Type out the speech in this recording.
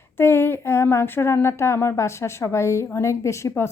তো এই মাংস রান্নাটা আমার বাসার সবাই অনেক বেশি।